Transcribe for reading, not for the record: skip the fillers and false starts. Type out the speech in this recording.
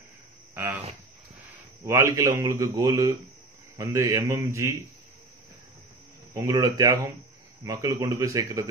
வாழ்க்கையில் உங்களுக்கு கோலு வந்து எம்எம்ஜி, உங்களோட தியாகம் மக்களுக்கு கொண்டு போய் சேர்க்கறது.